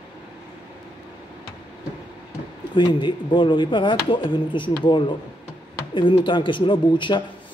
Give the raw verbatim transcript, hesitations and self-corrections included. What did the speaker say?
Quindi bollo riparato, è venuto sul bollo, è venuto anche sulla buccia.